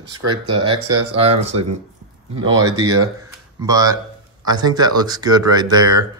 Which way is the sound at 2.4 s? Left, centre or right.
Centre.